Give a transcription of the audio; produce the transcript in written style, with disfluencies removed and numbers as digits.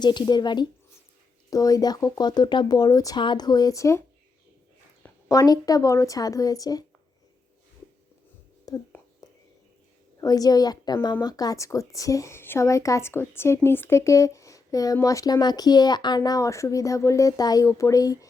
জেঠিদের বাড়ি। তো ওই দেখো কতটা বড় ছাদ হয়েছে, অনেকটা বড় ছাদ হয়েছে। তো ওই যে ওই একটা মামা কাজ করছে, সবাই কাজ করছে। নিচ থেকে মশলা মাখিয়ে আনা অসুবিধা বলে তাই ওপরেই।